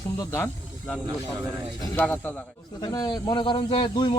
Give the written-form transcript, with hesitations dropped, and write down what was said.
সুন্দর ধানগুলো সব জায়গাটা জায়গায় মানে মনে করেন যে 2।